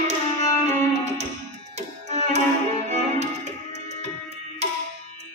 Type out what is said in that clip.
(no speech)